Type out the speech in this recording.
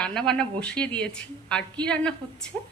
রান্না বান্না বসিয়ে দিয়েছি। আর কি রান্না হচ্ছে?